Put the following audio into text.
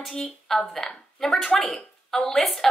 Of them. Number 20, a list of